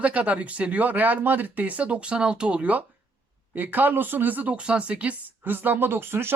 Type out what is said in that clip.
Kadar yükseliyor. Real Madrid'de ise 96 oluyor. Carlos'un hızı 98, hızlanma 93.